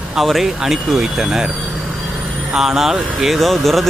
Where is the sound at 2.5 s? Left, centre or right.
Centre.